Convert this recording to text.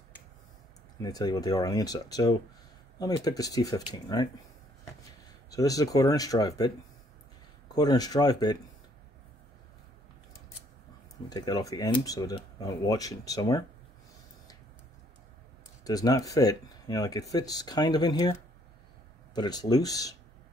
And they tell you what they are on the inside. So let me pick this T15, right? So this is a quarter inch drive bit. Quarter inch drive bit. Let me take that off the end so that I don't watch it somewhere. Does not fit. You know, like it fits kind of in here, but it's loose.